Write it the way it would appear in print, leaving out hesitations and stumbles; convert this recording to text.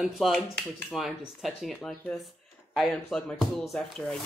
Unplugged, which is why I'm just touching it like this. I unplug my tools after I